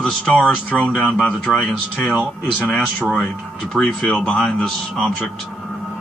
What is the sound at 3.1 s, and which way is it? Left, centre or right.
Speech, centre.